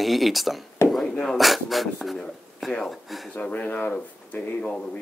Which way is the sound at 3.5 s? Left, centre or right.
Left.